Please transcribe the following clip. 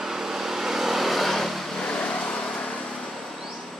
(no speech)